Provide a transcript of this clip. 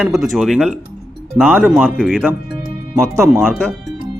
50 ചോദ്യങ്ങൾ, 4 മാർക്ക് വീതം, മൊത്തം മാർക്ക്.